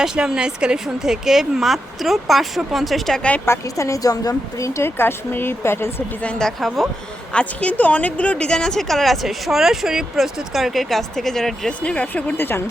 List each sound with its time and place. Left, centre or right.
0.0 s speech: centre
3.4 s speech: left
4.9 s speech: left
6.6 s a woman's voice: centre
7.3 s a woman's voice: left; by 11.7 s centre
11.8 s speech: left